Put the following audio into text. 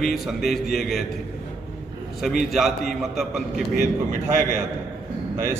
संदेश दिए गए थे। सभी जाति मत पंथ के भेद को मिटाया गया था।